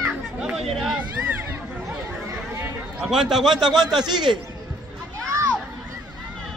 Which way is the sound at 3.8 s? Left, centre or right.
Right.